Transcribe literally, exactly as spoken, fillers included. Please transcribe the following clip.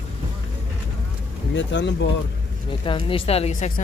Metani bor. Metan nechtaligi? Sakson.